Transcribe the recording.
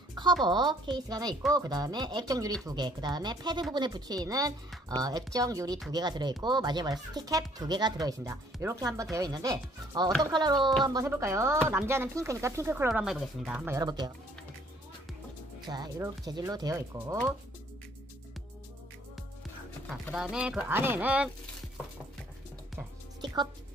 커버 케이스가 하나 있고, 그 다음에 액정 유리 2개, 그 다음에 패드 부분에 붙이는 액정 유리 2개가 들어있고, 마지막으로 스틱 캡 2개가 들어있습니다. 이렇게 한번 되어 있는데 어떤 컬러로 한번 해볼까요? 남자는 핑크니까 핑크 컬러로 한번 해보겠습니다. 한번 열어볼게요. 자, 이렇게 재질로 되어 있고, 자, 그 다음에 그 안에는 자, 스티커.